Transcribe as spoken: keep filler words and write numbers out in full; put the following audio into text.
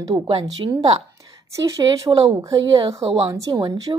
度冠军的。其实，除了吴克岳和王靖雯之。